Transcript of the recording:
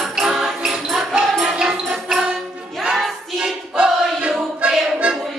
Пані на коня засвистав, я з тіткою.